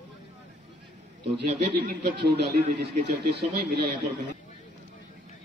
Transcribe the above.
तो जी हाँ, batting in पर थ्रो डाली थी, जिसके चलते समय मिला यहाँ पर।